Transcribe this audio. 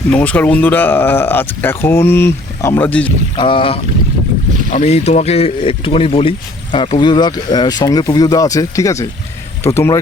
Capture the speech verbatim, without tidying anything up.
নমস্কার বন্ধুরা, আজ এখন আমরা যে আহ, আমি তোমাকে একটুখানি বলি, পবিত্রদা সঙ্গে পবিত্রদা আছে, ঠিক আছে? তো তোমরা।